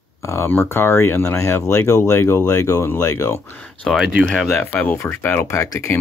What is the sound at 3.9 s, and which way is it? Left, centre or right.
Speech, centre.